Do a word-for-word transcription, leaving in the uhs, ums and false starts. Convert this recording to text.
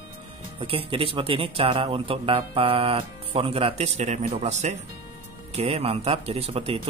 Oke, jadi seperti ini cara untuk dapat font gratis di Redmi dua belas C. Oke, mantap. Jadi seperti itu.